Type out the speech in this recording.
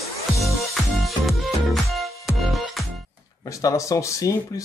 Uma instalação simples.